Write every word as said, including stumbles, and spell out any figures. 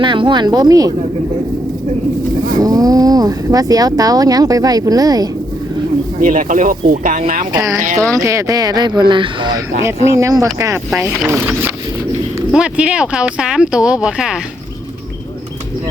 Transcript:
น้ำห้อนบ่มี โอ้ว่าสิเอาเตาหยังไปไว้พุ่นเลย นี่แหละเขาเรียกว่าปูกลางน้ำของ ค่ะ แท้ กองแท้ๆเลยพุ่นนะ ลอยกลาง แอดมินยังบ่กล้าไปงวดที่แล้วเขาสามตัวบ่ค่ะ